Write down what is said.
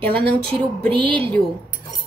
Ela não tira o brilho.